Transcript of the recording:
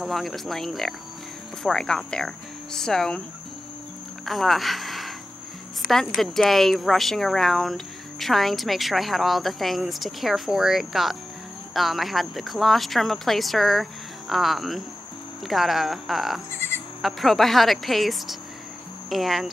How long it was laying there before I got there. So, spent the day rushing around trying to make sure I had all the things to care for it. I had the colostrum replacer, got a probiotic paste, and